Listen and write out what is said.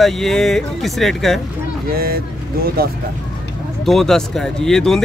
ये किस रेट का है? ये 2.10 का। 2.10 का है जी। ये दोंदे।